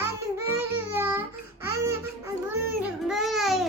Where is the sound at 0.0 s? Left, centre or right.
Centre.